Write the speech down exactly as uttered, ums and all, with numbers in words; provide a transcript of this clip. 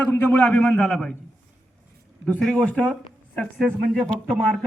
तुमच्यामुळे अभिमान झाला पाहिजे. दुसरी गोष्ट, सक्सेस म्हणजे फक्त मार्क.